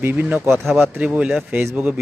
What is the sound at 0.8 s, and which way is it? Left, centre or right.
Speech, right.